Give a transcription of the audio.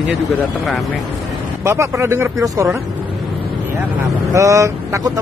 Ini juga datang rame. Bapak pernah dengar virus corona? Iya, kenapa? Takut.